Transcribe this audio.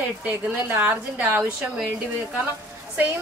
ഇട്ടേക്കുന്ന ലാർജിന്റെ ആവശ്യം വേണ്ടി വരും. കാരണം സെയിം.